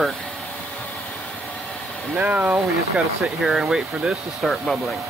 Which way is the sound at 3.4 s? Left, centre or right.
Centre.